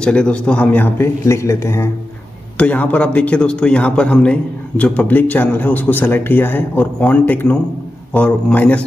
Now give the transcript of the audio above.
चलिए दोस्तों हम यहाँ पे लिख लेते हैं। तो यहाँ पर आप देखिए दोस्तों, यहाँ पर हमने जो पब्लिक चैनल है उसको सेलेक्ट किया है और ऑन टेक्नो और माइनस।